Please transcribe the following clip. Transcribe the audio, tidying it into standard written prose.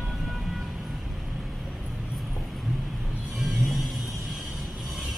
(no speech)